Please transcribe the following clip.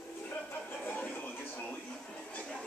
You gonna get some weed?